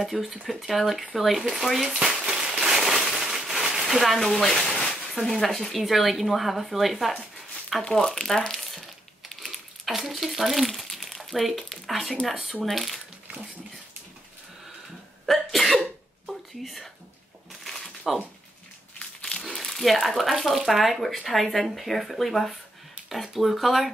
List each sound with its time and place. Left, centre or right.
0.0 s speech: centre
2.0 s a sound: centre
4.0 s speech: centre
7.9 s speech: centre
9.3 s crumpling: centre
10.2 s speech: centre
12.4 s speech: right
12.6 s speech: centre
15.2 s cough: centre
16.3 s whispering: centre
17.6 s a sound: centre
19.4 s speech: centre